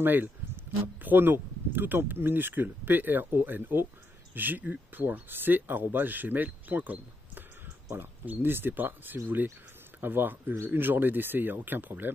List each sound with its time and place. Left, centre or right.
0.0 s speech: right